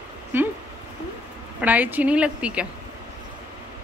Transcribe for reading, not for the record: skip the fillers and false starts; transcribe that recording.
पढ़ाई अच्छी नहीं लगती क्या?